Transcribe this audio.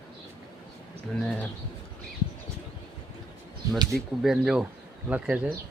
અને મારી દીકુબેન જો લખે છે.